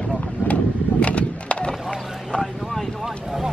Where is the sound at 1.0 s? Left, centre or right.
Left.